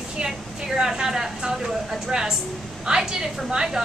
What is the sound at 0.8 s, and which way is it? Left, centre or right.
A woman's voice, centre.